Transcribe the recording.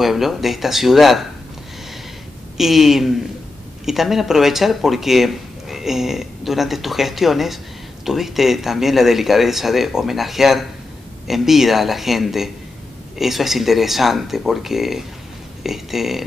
Pueblo, de esta ciudad. Y también aprovechar porque durante tus gestiones tuviste también la delicadeza de homenajear en vida a la gente. Eso es interesante porque